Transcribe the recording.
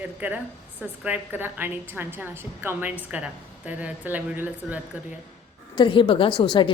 Share करा, subscribe करा आणि छान छान असे कमेंट्स करा. तर चला, व्हिडिओला सुरुवात करूयात. तर हे बघा, सोसायटी.